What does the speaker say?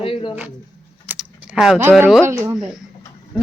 હાવ ધોરું.